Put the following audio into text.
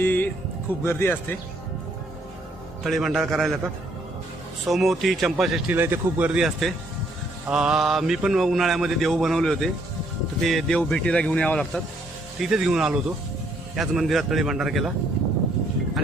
खूप गर्दी असते, तळी भंडारा करायला येतात. सोमवती चंपाषष्ठीला इथे खूप गर्दी असते. मी पण उन्हाळ्यामध्ये देव बनवले होते, तर ते देव भेटीला घेऊन यावं लागतात, तिथेच घेऊन आलो होतो. याच मंदिरात तळी भंडारा केला.